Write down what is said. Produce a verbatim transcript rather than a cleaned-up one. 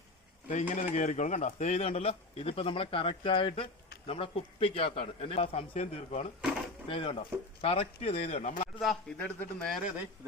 ദേ ഇങ്ങനെ ഇത് കയറിക്കോളും കണ്ടോ. ദേ ഇത് കണ്ടല്ലോ, ഇതിപ്പോ നമ്മളെ കറക്റ്റ് ആയിട്ട് നമ്മുടെ കുപ്പിക്കകത്താണ്. എന്നെ ആ സംശയം തീർക്കുവാണ്. ദേ ഇത് കണ്ടോ, കറക്റ്റ്. ദേ ഇത് കണ്ടോ, നമ്മൾ ഇതാ ഇതെടുത്തിട്ട് നേരെ ദേ.